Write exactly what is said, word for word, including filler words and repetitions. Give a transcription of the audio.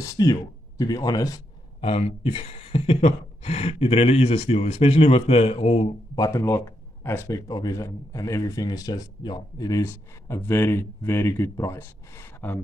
Steal, to be honest. Um, if you know, it really is a steal, especially with the whole button lock aspect of it and, and everything is just, yeah, it is a very, very good price. Um,